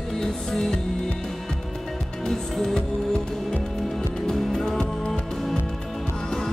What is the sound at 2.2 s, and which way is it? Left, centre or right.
Music, centre.